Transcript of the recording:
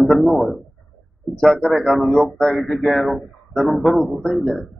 ન હોય. ઈચ્છા કરે કે આનો યોગ થાય એ જગ્યાએ જન્મ ભરું તો થઈ જાય.